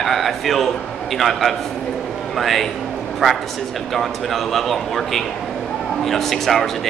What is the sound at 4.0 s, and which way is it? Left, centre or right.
Speech, centre.